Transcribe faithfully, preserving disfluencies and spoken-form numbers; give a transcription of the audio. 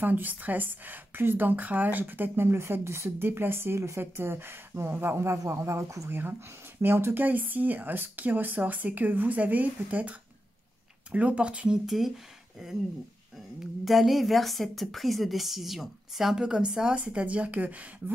Fin du stress, plus d'ancrage, peut-être même le fait de se déplacer, le fait... Euh, bon, on va, on va voir, on va recouvrir. Hein. Mais en tout cas, ici, ce qui ressort, c'est que vous avez peut-être l'opportunité d'aller vers cette prise de décision. C'est un peu comme ça, c'est-à-dire que vous